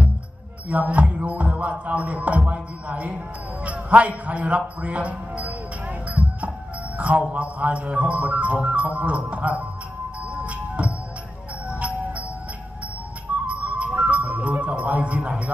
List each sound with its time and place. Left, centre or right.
0.7 s speech: right
1.1 s music: right
2.0 s a man's voice: right
10.3 s music: right
13.5 s music: right